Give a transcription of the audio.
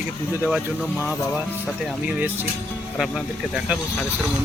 পুজো দেওয়ার জন্য মা বাবার সাথে আমিও এসেছি, আর আপনাদেরকে দেখাবো ষাঁড়েশ্বর মন্দির।